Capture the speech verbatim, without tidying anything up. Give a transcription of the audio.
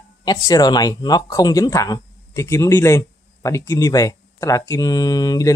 ét xê rờ này nó không dính thẳng thì kim đi lên và đi kim đi về, tức là kim đi lên.